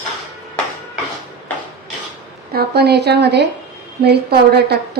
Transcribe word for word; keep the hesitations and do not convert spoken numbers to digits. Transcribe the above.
तर आपण याच्यामध्ये मिल्क पावडर टाकतो.